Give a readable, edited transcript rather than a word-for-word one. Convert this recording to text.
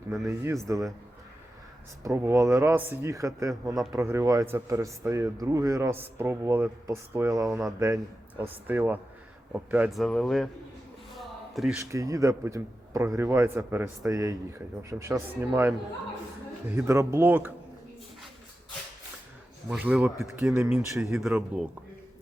Ми не їздили. Спробували раз їхати, вона прогрівається, перестає. Другий раз спробували, постояла вона день, остила, опять завели. Трішки їде, потім прогрівається, перестає їхати. В общем, зараз знімаємо гідроблок. Можливо, підкинемо інший гідроблок.